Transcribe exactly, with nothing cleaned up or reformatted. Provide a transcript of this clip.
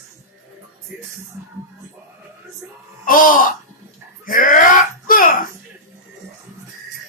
Oh! Yeah!